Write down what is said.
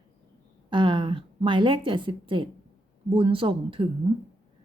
หมายเลข 77 บุญส่งถึง